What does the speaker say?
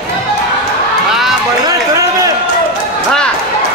हाँ, बढ़िया। हाँ।